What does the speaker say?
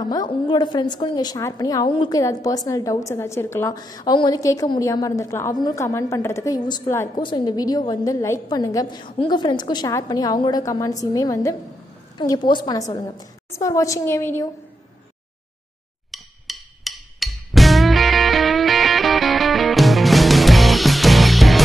உங்களோட ஃப்ரெண்ட்ஸ்க்கும் நீங்கள் ஷேர் பண்ணி அவங்களுக்கும் ஏதாவது பர்சனல் டவுட்ஸ் ஏதாச்சும் இருக்கலாம், அவங்க வந்து கேட்க முடியாமல் இருந்திருக்கலாம், அவங்களும் கமெண்ட் பண்ணுறதுக்கு யூஸ்ஃபுல்லாக இருக்கும். ஸோ இந்த வீடியோ வந்து லைக் பண்ணுங்கள், உங்கள் ஃப்ரெண்ட்ஸ்க்கும் ஷேர் பண்ணி அவங்களோட கமெண்ட்ஸையுமே வந்து இங்கே போஸ்ட் பண்ண சொல்லுங்கள். Thanks for வாட்சிங் என் வீடியோ.